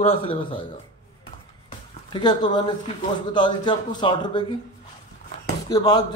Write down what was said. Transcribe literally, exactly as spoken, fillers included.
पूरा सिलेबस आएगा। ठीक है, तो मैंने इसकी कॉस्ट बता दी थी आपको साठ रुपये की। उसके बाद।